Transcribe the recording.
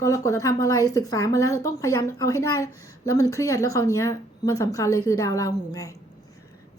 กรกฎจะทำอะไรศึกษามาแล้วต้องพยายามเอาให้ได้ แล้วมันเครียดแล้วคราวนี้มันสำคัญเลยคือดาวราหูไง